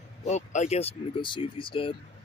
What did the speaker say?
Well, I guess I'm gonna go see if he's dead.